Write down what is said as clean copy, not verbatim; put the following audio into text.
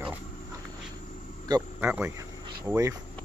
Go. Go that way. Away.